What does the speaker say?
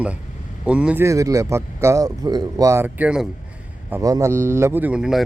ഒന്നും ചെയ്തിട്ടില്ല, പക്ക വാർക്കയാണത്. അപ്പോൾ നല്ല ബുദ്ധിമുട്ടുണ്ടായിരുന്നു.